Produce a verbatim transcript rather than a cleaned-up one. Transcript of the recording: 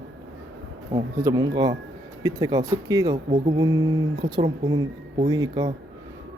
어, 진짜 뭔가 밑에가 습기가 머금은 것처럼 보는, 보이니까.